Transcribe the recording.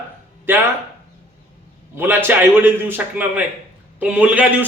त्या मुलाचे आईवडील देऊ शकणार नाही, तो मुलगा देऊ.